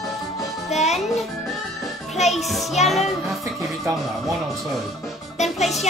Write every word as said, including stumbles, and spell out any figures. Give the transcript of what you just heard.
Then place yellow. How thick have you done that? One or two? Then place